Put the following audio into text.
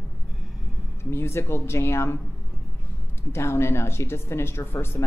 Musical jam down in, she just finished her first semester.